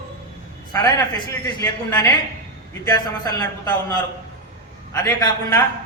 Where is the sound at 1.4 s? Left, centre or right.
Centre.